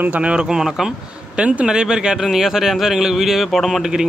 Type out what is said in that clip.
அனைவருக்கும் வணக்கம். 10th நிறைய பேர் கேட்டிருந்தீங்க, சார் ஏன் சார் எங்களுக்கு வீடியோவே போட மாட்டேங்கிறீங்க?